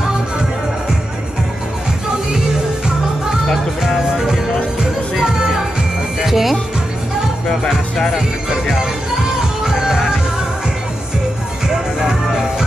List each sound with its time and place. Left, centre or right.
6.2 s music: centre
9.7 s music: centre
11.6 s music: centre